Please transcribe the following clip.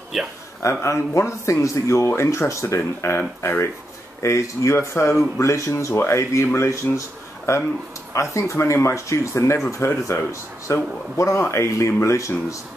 Yeah. And one of the things that you're interested in, Eric, is UFO religions or alien religions. I think for many of my students, they never have heard of those. So what are alien religions?